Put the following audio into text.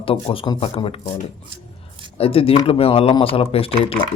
మొత్తం కోసుకొని పక్కన పెట్టుకోవాలి. అయితే దీంట్లో మేము అల్లం మసాలా పేస్ట్ ఇట్లా.